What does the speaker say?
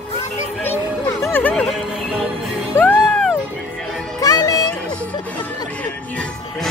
Woo! Kylie!